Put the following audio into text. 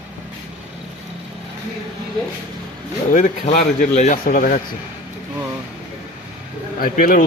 ওই তো খেলার যে লেজার শোটা দেখাচ্ছে আইপিএল এর।